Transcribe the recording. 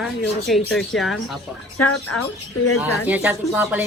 Yung caters yan. Apo. Shout out, Kuya Jan. Sinashoutout ko nga pala.